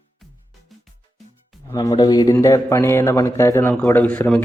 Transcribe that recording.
നമ്മുടെ വീടിന്റെ പണി ചെയ്യുന്ന പണിക്കാർ നമുക്കിവിടെ വിശ്രമിക്കാം.